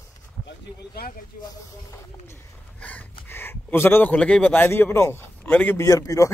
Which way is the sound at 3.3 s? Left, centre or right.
Left.